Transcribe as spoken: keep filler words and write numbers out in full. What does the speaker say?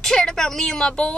Cared about me and my boy.